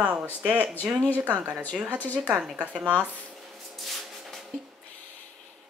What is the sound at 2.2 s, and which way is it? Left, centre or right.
Speech, right.